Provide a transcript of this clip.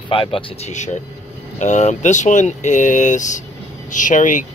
$5 a t-shirt. This one is cherry.